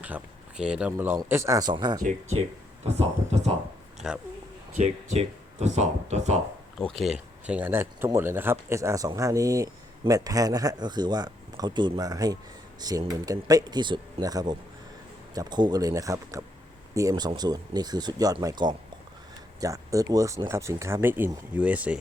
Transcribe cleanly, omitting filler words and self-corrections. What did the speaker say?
ครับ โอเคเรามาลอง SR 25 เช็คเช็คทดสอบทดสอบ ครับ เช็คเช็คทดสอบทดสอบ โอเค ใช้งานได้ทั้งหมดเลยนะครับ SR 25นี้ match pair นะฮะ ก็คือว่าเขาจูนมาให้เสียงเหมือนกันเป๊ะที่สุดนะครับผม จับคู่กันเลยนะครับกับ DM 20นี่คือสุดยอดไมค์กลองจาก Earthworks นะครับ สินค้า Made in USA.